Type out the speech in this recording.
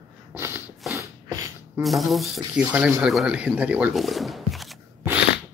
Vamos aquí, ojalá me salga una legendaria o algo bueno.